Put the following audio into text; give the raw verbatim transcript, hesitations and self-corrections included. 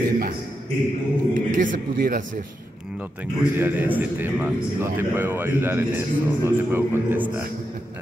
Tema. ¿Qué se pudiera hacer? No tengo idea de ese tema, no te puedo ayudar en eso, no te puedo contestar.